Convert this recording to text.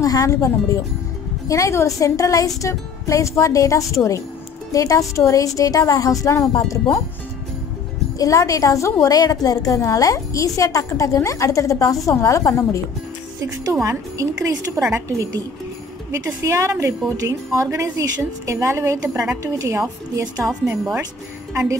Handle பண்ண முடியும். ஏன்னா இது ஒரு centralised place for data storing, data storage, data வேர்ஹவுஸ்லாம் நம்ம பார்த்துருப்போம். எல்லா டேட்டாஸும் ஒரே இடத்துல இருக்கிறதுனால ஈஸியாக டக்கு டக்குன்னு அடுத்தடுத்த ப்ராசஸ் அவங்களால பண்ண முடியும். Sixth one, increased productivity. With CRM reporting, organizations evaluate the productivity of their staff members and